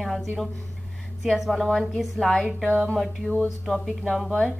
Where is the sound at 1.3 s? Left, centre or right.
Centre.